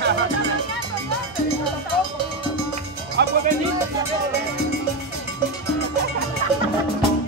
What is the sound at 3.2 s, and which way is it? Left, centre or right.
Music, right.